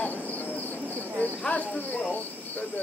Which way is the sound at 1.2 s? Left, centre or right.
Left.